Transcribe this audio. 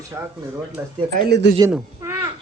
શાક ને રોટલા તે ખાઈ લીધું જેનું.